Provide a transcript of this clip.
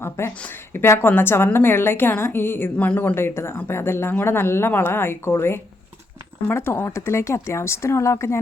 അപ്പോൾ ഇപ്പോൾ ആ കൊന്നച്ചവറിന്റെ മുകളിലേക്കാണ് ഈ മണ്ണ് കൊണ്ടുപോയിട്ടത്. അപ്പോൾ അതെല്ലാം കൂടെ നല്ല വളം ആയിക്കോളുവേ. നമ്മുടെ തോട്ടത്തിലേക്ക് അത്യാവശ്യത്തിനുള്ളതൊക്കെ ഞാൻ